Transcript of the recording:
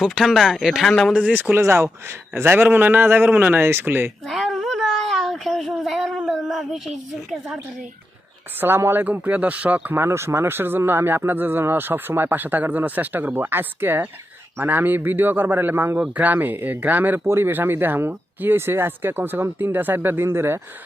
খুব ঠান্ডা। এই ঠান্ডার মধ্যে যে স্কুলে যাও, যাইবার মনে হয় না, যাইবার মনে হয় না স্কুলে? যাইবার মনে হয়, আর খেলার সময় যাইবার মনে হয় না, বেশি জোরকে ঝাড় ধরে। আসসালামু আলাইকুম প্রিয় দর্শক, মানুষ মানুষের জন্য আমি আপনাদের জন্য সব সময় পাশে থাকার জন্য চেষ্টা করব। আজকে মানে আমি ভিডিও করবার এলে মাঙ্গো গ্রামে, এই গ্রামের পরিবেশ আমি দেখামু কি হয়েছে। আজকে কমসে কম 3টা 4টা দিন ধরে।